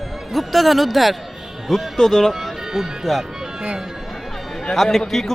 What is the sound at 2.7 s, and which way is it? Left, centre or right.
Speech, centre.